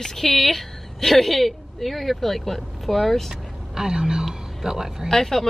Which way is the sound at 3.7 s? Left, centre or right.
Centre.